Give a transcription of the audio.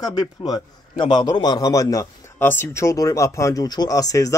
Бепула. Ина, бародаро, марҳамат, ина А34 дорем, А54, А13.